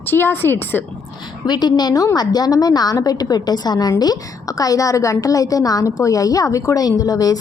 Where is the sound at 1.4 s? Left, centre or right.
Left.